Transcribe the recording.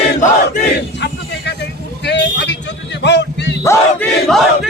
ছাত্রদের কাছে উঠতে অধীর চৌধুরীকে ভোট দিন।